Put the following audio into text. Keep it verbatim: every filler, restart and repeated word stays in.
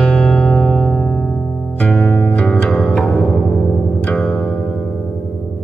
(no speech)